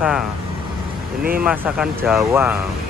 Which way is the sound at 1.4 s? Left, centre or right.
Centre.